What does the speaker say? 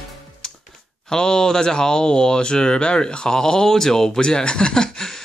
Hello，大家好，我是 Barry，好久不见。